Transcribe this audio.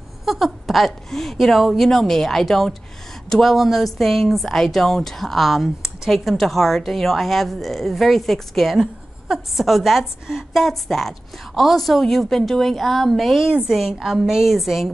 But you know me, I don't dwell on those things. I don't take them to heart. You know, I have very thick skin. So that's that. Also, you've been doing amazing, amazing.